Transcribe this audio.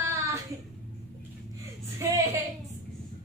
9, 6.